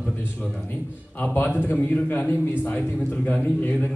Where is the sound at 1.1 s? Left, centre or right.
Left.